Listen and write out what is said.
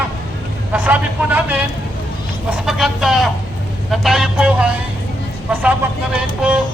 Nasabi po namin, mas maganda na tayo po ay masabak na rin po.